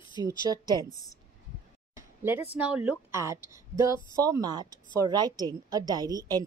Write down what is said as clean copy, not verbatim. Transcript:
Future tense. Let us now look at the format for writing a diary entry.